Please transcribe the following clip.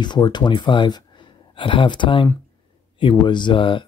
34-25. At halftime, it was